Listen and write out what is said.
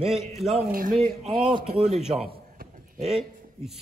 Mais là, on met entre les jambes. Et ici.